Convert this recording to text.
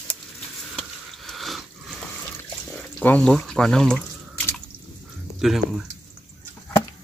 Có không bố? Còn không bố? Tôi đây mọi người.